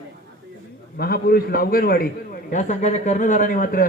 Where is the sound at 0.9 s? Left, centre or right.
Left.